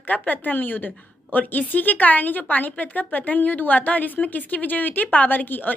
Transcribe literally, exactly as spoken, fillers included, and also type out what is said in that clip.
का प्रथम युद्ध। और इसी के कारण ही जो पानीपत का प्रथम युद्ध हुआ था और इसमें किसकी विजय हुई थी? बाबर की। और।